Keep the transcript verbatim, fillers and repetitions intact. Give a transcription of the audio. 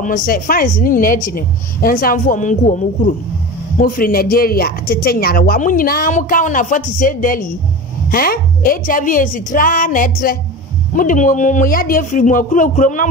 Wɔn sɛ fines no nyinaa akyi no, nsanfo wɔn nko wɔn kurom. Mo firi Nigeria tete nyarewa, mo nyinaa mo ka ho na forty six Delhi hɛn H I V AIDS traa na ɛtrɛ. Mo de mo mo mo yadeɛ firi mo akuro kurom na.